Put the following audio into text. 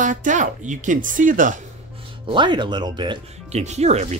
Blacked out. You can see the light a little bit. You can hear everything.